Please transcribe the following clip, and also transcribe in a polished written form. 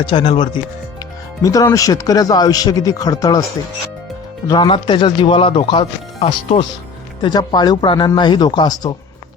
चॅनलवरती. मित्रांनो, शेतकऱ्याचं आयुष्य किती खडतर असते. रानात त्याच्या जीवाला धोका असतोच, त्याच्या पाळीव प्राण्यांनाही धोका असतो.